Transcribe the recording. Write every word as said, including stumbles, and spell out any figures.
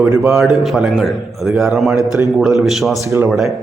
ഒരുപാട് ഫലങ്ങൾ, അത് കാരണമാണ് ഇത്രയും കൂടുതൽ വിശ്വാസികൾ അവിടെ.